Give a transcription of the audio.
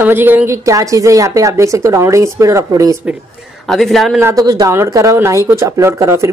समझ ही गए होंगे क्या चीज़ है। यहाँ पे आप देख सकते हो डाउनलोडिंग स्पीड और अपलोडिंग स्पीड। अभी फिलहाल मैं ना तो कुछ डाउनलोड कर रहा हूँ ना ही कुछ अपलोड कर रहा हूँ, फिर।